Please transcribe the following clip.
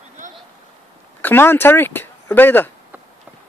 Come on, Tariq. Ubaida.